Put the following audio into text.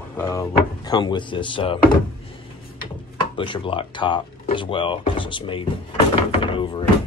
Come with this butcher block top as well, because it's made with it over it.